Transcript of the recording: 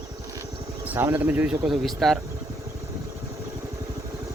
સામે તમે જોઈ શકો છો વિસ્તાર.